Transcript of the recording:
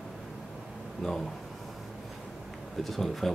Now, I just want to find.